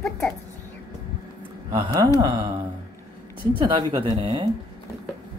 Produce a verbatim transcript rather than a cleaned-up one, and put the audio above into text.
붙여주세요. 아하, 진짜 나비가 되네.